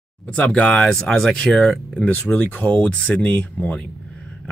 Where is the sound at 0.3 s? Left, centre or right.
Centre.